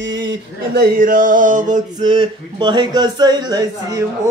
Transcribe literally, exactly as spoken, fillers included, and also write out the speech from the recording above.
नै राबक्स बाहेक कसैलाई।